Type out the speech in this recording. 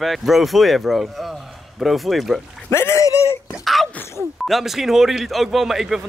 Bro, voel je, bro? Bro, voel je, bro? Nee, nee, nee, nee. Auw. Nou, misschien horen jullie het ook wel, maar ik ben